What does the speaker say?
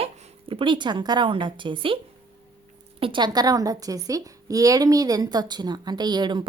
ఇప్పుడు ఈ చంక రౌండ్ వచ్చేసి 7 మీద ఎంత వచ్చినా అంటే 7.25.